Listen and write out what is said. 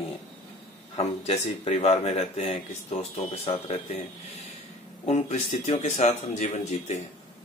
हम जैसी परिवार में रहते हैं, किस दोस्तों के साथ रहते हैं, उन परिस्थितियों के साथ हम जीवन जीते हैं।